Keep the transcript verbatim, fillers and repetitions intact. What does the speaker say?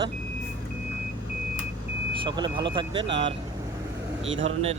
সকলে ভালো থাকবেন। আর এই ধরনের।